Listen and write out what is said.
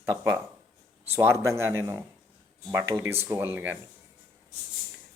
తప్ప స్వార్థంగా నేను బట్టలు తీసుకోవాలని కానీ.